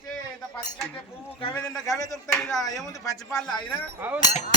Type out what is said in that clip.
ఇంత పచ్చి కట్టే పువ్వు గవే తింటే గవే దొరుకుతాయి. ఇక ఏముంది పచ్చిపాలు అయినా. అవును.